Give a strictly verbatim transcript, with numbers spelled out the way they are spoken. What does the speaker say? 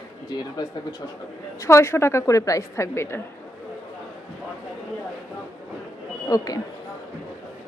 জি, এটার প্রাইস থাকবে ছয়শো টাকা। ছয়শো টাকা করে প্রাইস থাকবে এটা। ওকে।